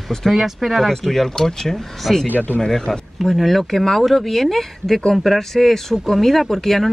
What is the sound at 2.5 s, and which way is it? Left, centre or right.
Speech, centre.